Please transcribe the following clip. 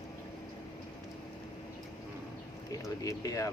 Oke, ODB ya.